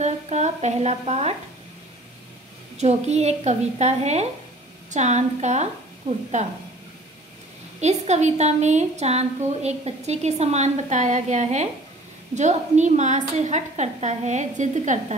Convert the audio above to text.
का पहला पाठ, जो कि एक कविता है, चांद का कुर्ता। इस कविता में चांद को एक बच्चे के समान बताया गया है जो अपनी माँ से हठ करता है, जिद करता।